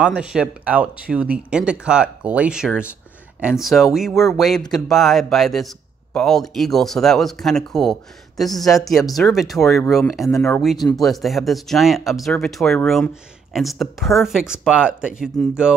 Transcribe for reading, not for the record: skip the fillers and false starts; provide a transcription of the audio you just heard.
On the ship out to the Endicott Glaciers. And so we were waved goodbye by this bald eagle, so that was kind of cool. This is at the observatory room in the Norwegian Bliss. They have this giant observatory room, and it's the perfect spot that you can go.